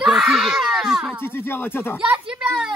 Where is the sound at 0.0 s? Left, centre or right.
Centre.